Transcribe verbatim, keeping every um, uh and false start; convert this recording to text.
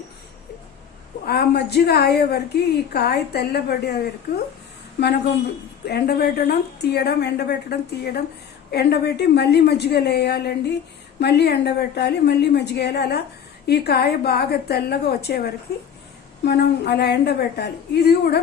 ఆ మజ్జిగ అయ్యే వరకు, ఈ కాయ తెల్లబడే వరకు మనకు ఎండబెట్టడం, తీయడం, ఎండబెట్టడం, తీయడం, ఎండబెట్టి మళ్ళీ మజ్జిగలు వేయాలండి. మళ్ళీ ఎండబెట్టాలి, మళ్ళీ మజ్జిగ వేయాలి. అలా ఈ కాయ బాగా తెల్లగా వచ్చే వరకు మనం అలా ఎండబెట్టాలి. ఇది కూడా.